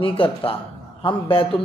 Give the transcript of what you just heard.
नहीं करता। हम बैतुल।